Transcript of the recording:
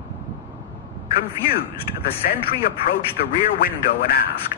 Confused, the sentry approached the rear window and asked.